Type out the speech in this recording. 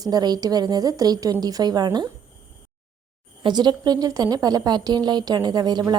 ഇതിന്റെ റേറ്റ് വരുന്നത് 325 ആണ്. അജ്രക് പ്രിൻറ്റിൽ തന്നെ പല പാറ്റേണിലായിട്ടാണ് ഇത് അവൈലബിൾ.